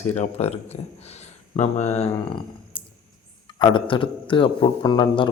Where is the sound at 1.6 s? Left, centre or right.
Left.